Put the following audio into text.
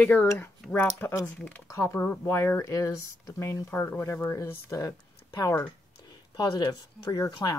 Bigger wrap of copper wire is the main part or whatever is the power positive for your clamp.